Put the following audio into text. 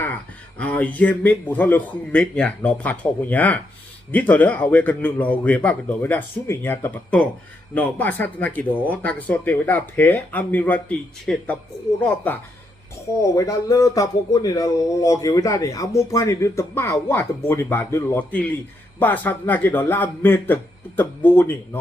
5 မ့ၢ်ဘူးထီၣ်လၢ 6 မ့ၢ်ညါနီၤ ဖးထီဖိညါ ဒ်သိးဒီးအဝဲကနုာ်လီၤဂဲၤဘၣ်ကဒီးဝဲဒၣ်ဆူမဲာ်ညါတပတီၢ်နီၤ. ဘၣ်ဆၣ်သနာ်က့ဒီး တၢ်ကစီၣ်တဲဝဲဒၣ်ဖဲအမံရတံဆဲးတဖိထီၣ်သး ထီၣ်ဝဲဒၣ်လၢတၢ်ဖီခိၣ်န့ၣ်ဒီး လီၤက့ၤဝဲဒၣ်န့ၣ် အမိၢ်ပှၢ်န့ၣ်ဒုးတဘၣ်ဝၣ်တဘိန့ၣ်ဘၣ် ဒုးလီၤတံၢ်လံ. ဘၣ်ဆၣ်သနာ်က့ဒီးလၢအမဲာ်တဘိန့ၣ်